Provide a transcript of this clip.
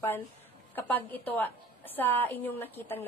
Kapag ito sa inyong nakitang.